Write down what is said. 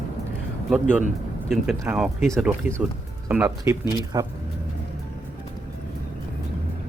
รถยนต์จึงเป็นทางออกที่สะดวกที่สุดสำหรับทริปนี้ครับ